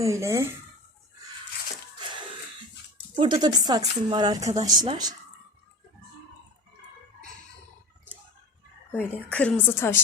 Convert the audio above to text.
Böyle. Burada da bir saksım var arkadaşlar. Böyle kırmızı taş.